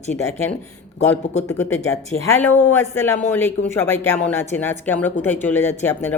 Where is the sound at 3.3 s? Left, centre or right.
Centre.